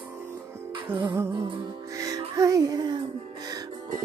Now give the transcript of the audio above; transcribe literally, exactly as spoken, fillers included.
Oh, I am.